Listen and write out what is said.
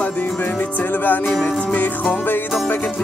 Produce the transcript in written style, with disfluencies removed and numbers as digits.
מדהים ואין לי צל ואני מת מחום והיא דופקת לי.